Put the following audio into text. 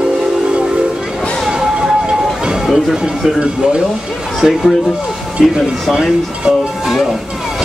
Those are considered royal, sacred, even signs of wealth.